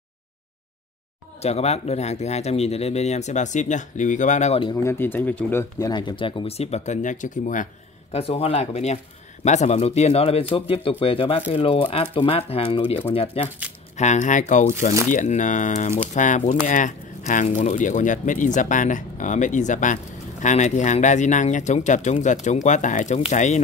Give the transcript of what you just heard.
Chào các bác, đơn hàng từ 200.000 trở lên bên em sẽ bao ship nhá. Lưu ý các bác đã gọi điện không nhắn tin tránh việc trùng đơn, nhận hàng kiểm tra cùng với ship và cân nhắc trước khi mua hàng. Các số hotline của bên em. Mã sản phẩm đầu tiên đó là bên shop tiếp tục về cho bác cái lô Automat hàng nội địa của Nhật nhá. Hàng hai cầu chuẩn điện một pha 40A, hàng của nội địa của Nhật, made in Japan đây, made in Japan. Hàng này thì hàng đa di năng nhá, chống chập, chống giật, chống quá tải, chống cháy.